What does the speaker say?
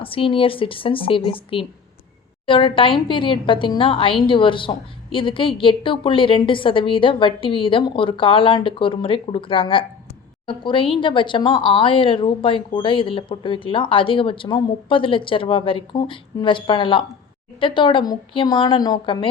Senior citizen saving scheme. இதோட time period பார்த்திங்கன்னா 5 வருஷம். இதுக்கு 8.2% வட்டி வீதம் ஒரு காலாண்டுக்கு ஒரு முறை கொடுக்குறாங்க. குறைந்தபட்சமாக 1000 ரூபாய் கூட இதில் போட்டு வைக்கலாம். அதிகபட்சமாக 30 லட்ச ரூபா வரைக்கும் இன்வெஸ்ட் பண்ணலாம். திட்டத்தோட முக்கியமான நோக்கமே.